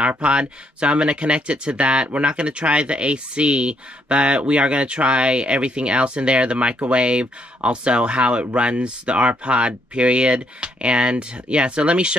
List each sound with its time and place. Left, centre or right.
0.2 s speech: right